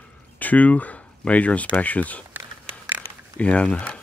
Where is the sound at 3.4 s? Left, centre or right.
Left.